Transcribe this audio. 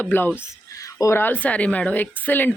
Blouse. Overall sari madam, excellent.